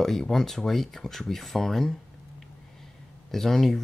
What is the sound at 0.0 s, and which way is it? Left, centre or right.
Speech, centre.